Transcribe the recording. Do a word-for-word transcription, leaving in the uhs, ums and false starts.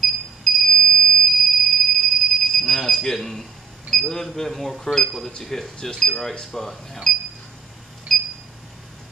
So now it's getting a little bit more critical that you hit just the right spot now.